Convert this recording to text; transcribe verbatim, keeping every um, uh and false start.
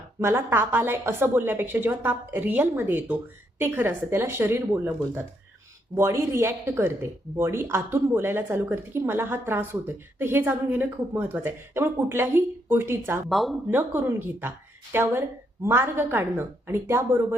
मला ताप आलाय असं बोलण्यापेक्षा जेव्हा ताप रिअलमध्ये येतो ते खरं असतं, त्याला शरीर बोलणं बोलतात. बॉडी रिॲक्ट करते, बॉडी आतून बोलायला चालू करते की मला हा त्रास होतोय. तर हे जाणून घेणं खूप महत्त्वाचं आहे. त्यामुळे कुठल्याही गोष्टीचा बाऊ न करून घेता त्यावर मार्ग काढणं आणि त्याबरोबर.